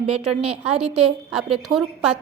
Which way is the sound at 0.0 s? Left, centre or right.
Right.